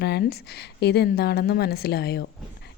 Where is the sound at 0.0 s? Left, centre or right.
Left.